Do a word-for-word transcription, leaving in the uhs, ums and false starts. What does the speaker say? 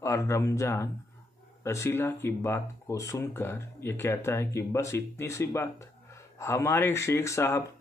और रमज़ान रसीला की बात को सुनकर ये कहता है कि बस इतनी सी बात, हमारे शेख साहब।